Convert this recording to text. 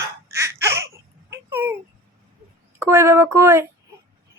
কই বাবা কই?